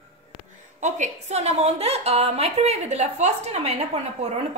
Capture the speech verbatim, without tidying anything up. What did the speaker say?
Okay, so நம்ம வந்து microwave இதில் ஃபர்ஸ்ட் நம்ம என்ன பண்ண போறோம்னு.